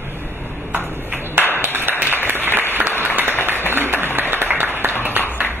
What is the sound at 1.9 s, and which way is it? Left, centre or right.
Applause, right.